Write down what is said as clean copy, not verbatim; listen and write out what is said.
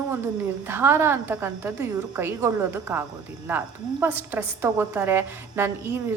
ಒಂದು ನಿರ್ಧಾರ ಅಂತಕ್ಕಂಥದ್ದು ಇವರು ಕೈಗೊಳ್ಳೋದಕ್ಕಾಗೋದಿಲ್ಲ. ತುಂಬ ಸ್ಟ್ರೆಸ್ ತಗೋತಾರೆ. ನಾನು ಈ